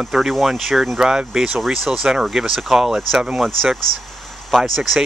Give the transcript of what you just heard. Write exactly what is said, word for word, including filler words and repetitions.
thirty-one Sheridan Drive, Basil Resale Center, or give us a call at seven one six, five six eight.